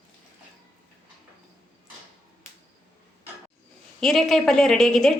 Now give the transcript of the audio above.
ಹೀರೆಕಾಯಿ ಪಲ್ಯ ರೆಡಿಯಾಗಿದೆ.